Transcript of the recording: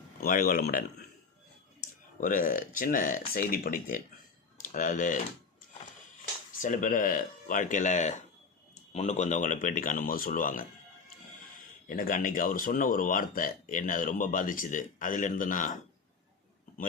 வாழ்க வளமுடன். ஒரு சின்ன செய்தி படித்தேன். அதாவது சில பேர் வாழ்க்கையில் முன்னுக்கு வந்தவங்களை பேட்டி காணும்போது சொல்லுவாங்க, எனக்கு அன்றைக்கி அவர் சொன்ன ஒரு வார்த்தை என்னை அது ரொம்ப பாதிச்சுது, அதிலிருந்து நான்.